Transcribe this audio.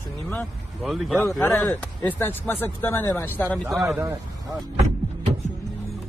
Tushundingmi? Bo'ldi, gap yo'q. Qara, esdan chiqmasa kutaman, men ishlarimni bitiraman. Давай, давай.